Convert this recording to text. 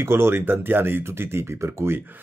I colori, in tanti anni, di tutti i tipi, per cui.